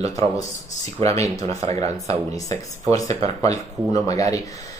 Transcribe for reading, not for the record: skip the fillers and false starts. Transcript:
Lo trovo sicuramente una fragranza unisex, forse per qualcuno magari.